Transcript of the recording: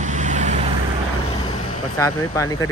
और साथ में भी पानी का।